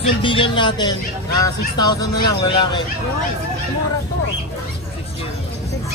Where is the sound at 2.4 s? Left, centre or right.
Centre.